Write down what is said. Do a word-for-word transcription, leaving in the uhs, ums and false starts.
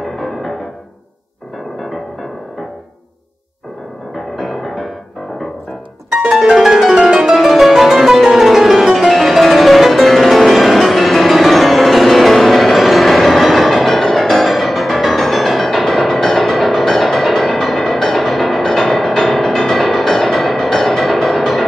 (no speech)